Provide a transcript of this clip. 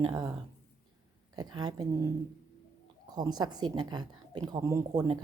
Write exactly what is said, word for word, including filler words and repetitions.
เอ่อ คล้ายๆเป็น ของศักดิ์สิทธิ์นะคะ เป็นของมงคลนะคะ